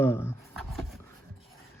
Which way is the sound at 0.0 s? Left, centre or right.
Centre.